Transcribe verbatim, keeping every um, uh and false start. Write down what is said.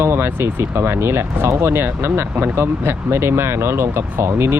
วงประมาณ สี่สิบ ประมาณนี้แหละสองคนเนี่ยน้ำหนักมันก็แบบไม่ได้มากเนาะรวมกับของนิด